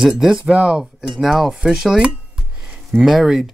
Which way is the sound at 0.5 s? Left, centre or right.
Right.